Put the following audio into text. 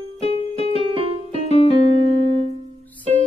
C.